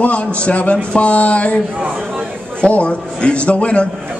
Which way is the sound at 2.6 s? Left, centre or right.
Left.